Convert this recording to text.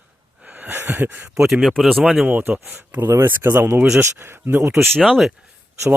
Потім я перезванював, то продавець сказав: "Ну ви же ж не уточняли, що вам.